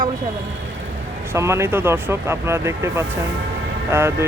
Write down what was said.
77। সম্মানিত দর্শক, আপনারা দেখতে পাচ্ছেন দুই।